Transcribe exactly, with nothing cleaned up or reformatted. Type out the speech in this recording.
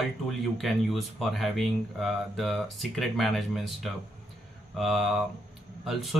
Tool you can use for having uh, the secret management stuff. Uh, also.